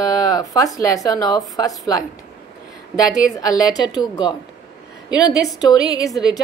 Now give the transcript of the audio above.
First lesson of First Flight, that is A Letter to God. You know, this story is written